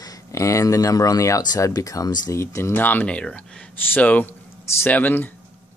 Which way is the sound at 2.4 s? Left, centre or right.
Left.